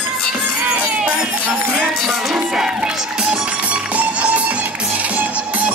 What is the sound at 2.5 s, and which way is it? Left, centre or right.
Music, centre.